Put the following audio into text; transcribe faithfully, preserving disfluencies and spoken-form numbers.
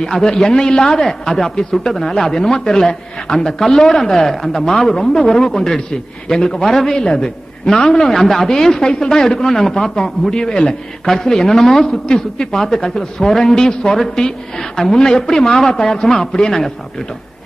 அது எண்ணெய் இல்லாத அது அப்படி சுட்டதுனால அது என்னமோ தெரியல, அந்த கல்லோட அந்த அந்த மாவு ரொம்ப உறவு கொண்டுடுச்சு, எங்களுக்கு வரவே இல்லை. அது நாங்களும் அந்த அதே சைஸ்ல தான் எடுக்கணும்னு நாங்க பார்த்தோம், முடியவே இல்லை. கடைசியில என்னென்னமோ சுத்தி சுத்தி பார்த்து கடைசியில சொரண்டி சொரட்டி முன்ன எப்படி மாவா தயாரிச்சோமோ அப்படியே நாங்க சாப்பிட்டுட்டோம்.